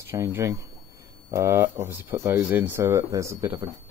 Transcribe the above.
Changing. Obviously put those in so that there's a bit of a